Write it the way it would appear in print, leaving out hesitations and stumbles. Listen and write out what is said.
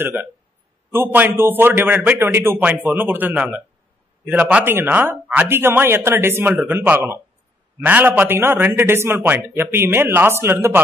இருக்கேன். 2.24 divided by 22.4 கொடுத்திருந்தாங்க. இதுல பாத்தீங்கன்னா அதிகமா எத்தனை டெசிமல் இருக்குன்னு பார்க்கணும். மேல பாத்தீங்கன்னா 2 டெசிமல் பாயிண்ட், எப்பயுமே லாஸ்ட்ல இருந்து.